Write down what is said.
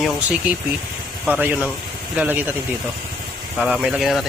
Yung CKP para yun ang ilalagay natin dito. Para may lagay na natin.